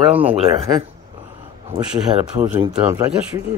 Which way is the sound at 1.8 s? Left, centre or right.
Centre.